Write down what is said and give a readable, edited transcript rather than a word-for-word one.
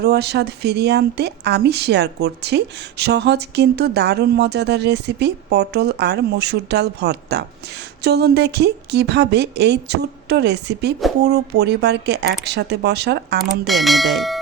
ঘরোয়া স্বাদ ফিরিয়ে আনতে আমি শেয়ার করছি সহজ কিন্তু দারুণ মজাদার রেসিপি, পটল আর মসুর ডাল ভর্তা। চলুন দেখি কিভাবে এই ছোট্ট রেসিপি পুরো পরিবারকে একসাথে বসার আনন্দ এনে দেয়।